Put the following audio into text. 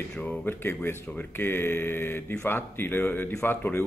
Perché questo? Perché di fatto le